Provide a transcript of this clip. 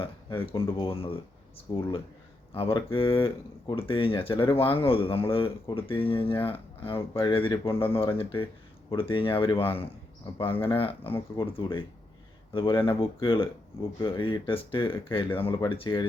കൊണ്ടു പോകുന്നത് സ്കൂളിൽ. അവർക്ക് കൊടുത്തു കഴിഞ്ഞാൽ ചിലർ വാങ്ങും. അത് നമ്മൾ കൊടുത്തു കഴിഞ്ഞ് കഴിഞ്ഞാൽ പഴയതിരിപ്പുണ്ടെന്ന് പറഞ്ഞിട്ട് കൊടുത്തു കഴിഞ്ഞാൽ അവർ വാങ്ങും. അപ്പം അങ്ങനെ നമുക്ക് കൊടുത്തുകൂടെ? അതുപോലെ തന്നെ ബുക്കുകൾ, ബുക്ക് ഈ ടെസ്റ്റ് ഒക്കെ ഇല്ലേ, നമ്മൾ പഠിച്ചു.